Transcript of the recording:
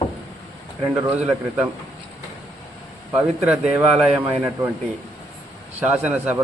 2 రోజుల క్రితం పవిత్ర దేవాలయమైనటువంటి శాసనసభ.